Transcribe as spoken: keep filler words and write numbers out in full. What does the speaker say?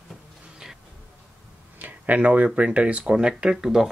And now your printer is connected to the